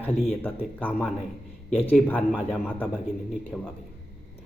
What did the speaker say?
खाली येता ते कामा नये, याचे भान माझ्या माता भगिनींनी ठेवावे.